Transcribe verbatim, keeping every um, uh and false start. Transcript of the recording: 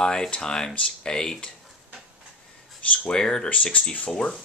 Times eight squared, or sixty-four.